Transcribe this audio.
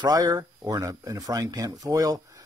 Fryer or in a frying pan with oil.